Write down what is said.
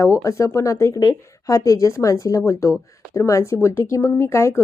असं पण आता इकडे हा तेजस मानसीला बोलतो. तर मानसी बोलते की मग मी काय करू?